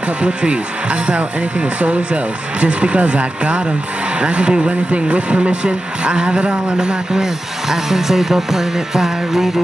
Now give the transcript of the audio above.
Couple of trees. I can power anything with solar cells, just because I got 'em. And I can do anything with permission. I have it all under my command. I can save the planet by reducing.